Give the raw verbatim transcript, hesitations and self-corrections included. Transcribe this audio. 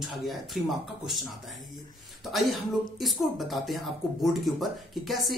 पूछा गया है, थ्री मार्क का क्वेश्चन आता है ये। तो आइए हम लोग इसको बताते हैं आपको बोर्ड के ऊपर कि कैसे।